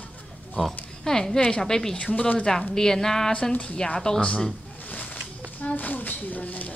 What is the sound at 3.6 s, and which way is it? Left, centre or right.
Speech, left.